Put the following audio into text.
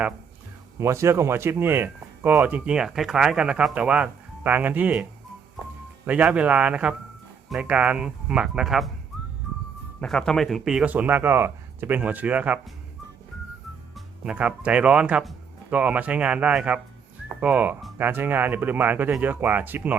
หัวเชื้อกับหัวชิปนี่ก็จริงๆอ่ะคล้ายๆกันนะครับ แต่ว่าต่างกันที่ ระยะเวลานะครับในการหมักนะครับ ถ้าไม่ถึงปีก็ส่วนมากก็จะเป็นหัวเชื้อครับ นะครับ ใจร้อนครับก็เอามาใช้งานได้ครับ ก็การใช้งานเนี่ยปริมาณก็จะเยอะกว่าชิปหน่อย